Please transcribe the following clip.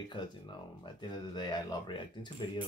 Because, you know, at the end of the day, I love reacting to videos.